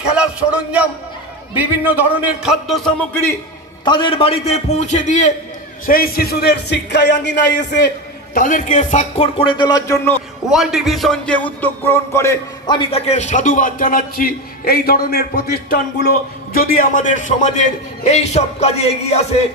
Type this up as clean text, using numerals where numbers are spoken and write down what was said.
খেলার সরঞ্জাম, বিভিন্ন ধরনের খাদ্য সামগ্রী তাদের বাড়িতে পৌঁছে দিয়ে সেই শিশুদের শিক্ষায় আঙিনায় এসে তাদেরকে স্বাক্ষর করে তোলার জন্য ওয়ার্ল্ড ভিশন যে উদ্যোগ গ্রহণ করে, আমি তাকে সাধুবাদ জানাচ্ছি। এই ধরনের প্রতিষ্ঠানগুলো যদি আমাদের সমাজের এই সব কাজে এগিয়ে আসে।